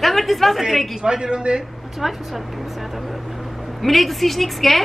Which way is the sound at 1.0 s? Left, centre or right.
Right.